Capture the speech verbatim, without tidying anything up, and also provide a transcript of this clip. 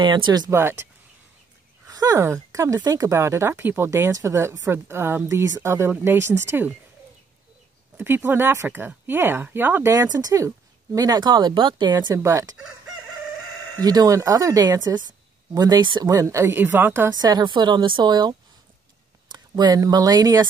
Dancers, but huh, come to think about it, our people dance for the for um, these other nations too. The people in Africa, yeah, y'all dancing too. You may not call it buck dancing, but you're doing other dances. When they when Ivanka set her foot on the soil, when Melania